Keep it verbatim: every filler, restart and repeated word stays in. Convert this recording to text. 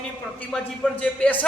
પ્રતિમાજી પણ જે બેસાડી.